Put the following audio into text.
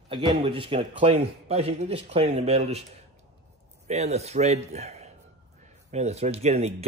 Again, we're just going to clean, basically just cleaning the metal, just round the threads, get any